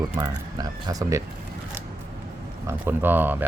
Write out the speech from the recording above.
ลุดมานะครับพระสมเด็จ บางคนก็แบบ